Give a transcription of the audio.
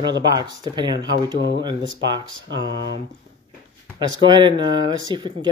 Another box, depending on how we do in this box. Let's go ahead and let's see if we can get.